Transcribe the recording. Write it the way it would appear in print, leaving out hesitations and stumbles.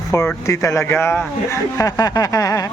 40 talaga.